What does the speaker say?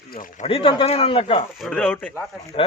ಹೊಡಿತಂತಾನೆ ನನ್ನ ಲೆಕ್ಕ. ಹೊಡೆದ್ರೆ ಔಟೆ.